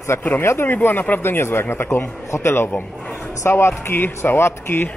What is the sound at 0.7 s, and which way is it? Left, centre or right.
Speech, left.